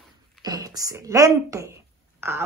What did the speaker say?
Excelente.